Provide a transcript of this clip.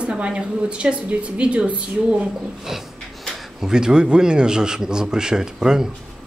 Основаниях вы вот сейчас ведете видеосъемку? Ведь вы меня же запрещаете, правильно?